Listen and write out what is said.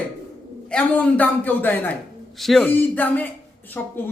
এমন দাম কেউ দেয় নাই। Sure? এই দামে সব।